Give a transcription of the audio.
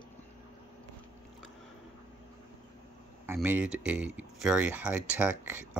I made a very high-tech